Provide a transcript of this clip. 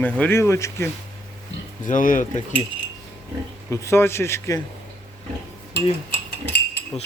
Ми горілочки, взяли отакі кусачечки і.